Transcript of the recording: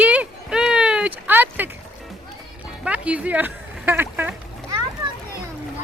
2, 3 attık. Bak yüzüyor.